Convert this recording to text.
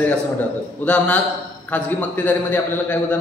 असं म्हटलं जातं. उदाहरणार्थ खाजगी मक्तेदारीमध्ये आपल्याला काय उदाहरण?